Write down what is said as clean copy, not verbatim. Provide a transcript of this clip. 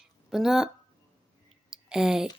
Bunu.